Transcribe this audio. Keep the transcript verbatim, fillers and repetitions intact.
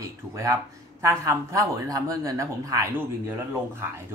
อีกถูกไหมครับ ถ้าทำถ้าผมจะทำเพื่อเงินนะผมถ่ายรูปอย่างเดียวแล้วลงขาย